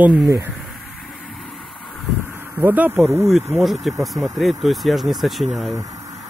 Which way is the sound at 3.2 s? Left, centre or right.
Centre.